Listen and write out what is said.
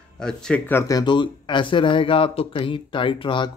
Check करते हैं। तो ऐसे रहेगा तो कहीं टाइट रहा।